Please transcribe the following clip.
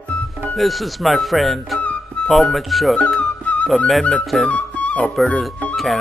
This is my friend Paul Matczuk from Edmonton, Alberta, Canada.